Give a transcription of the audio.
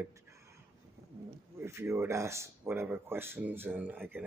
If you would ask whatever questions and I can